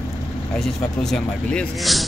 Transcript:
Aí a gente vai proseando mais, beleza?